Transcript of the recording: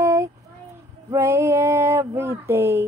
Pray every day.